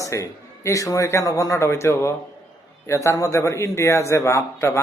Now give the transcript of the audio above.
আছে, এই সময় কেন বন্যাটা হইতে হবো? তার মধ্যে আবার ইন্ডিয়া যে ভাবটা।